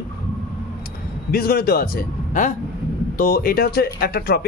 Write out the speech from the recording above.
বীজগণিতেও আছে। হ্যাঁ, তো এটা হচ্ছে একটা টপিক।